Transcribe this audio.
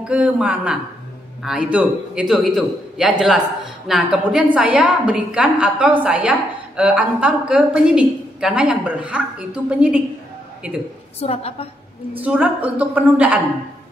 Kemana? Nah, itu ya jelas. Nah, kemudian saya berikan atau saya antar ke penyidik karena yang berhak itu penyidik. Itu. Surat apa? Surat untuk penundaan.